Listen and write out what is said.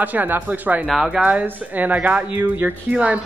Watching on Netflix right now, guys, and I got you your key lime